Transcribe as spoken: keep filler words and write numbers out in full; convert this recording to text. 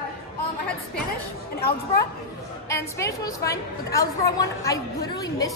Um, I had Spanish and algebra, and Spanish one was fine, but the algebra one, I literally missed.